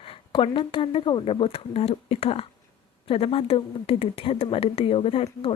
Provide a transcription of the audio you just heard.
కొండంత అండగా ఉండబోతున్నారు. ఇక ప్రథమార్థం ఉంటే ద్వితీయార్థం మరింత యోగదాయకంగా.